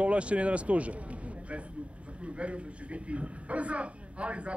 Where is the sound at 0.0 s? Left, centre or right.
Right.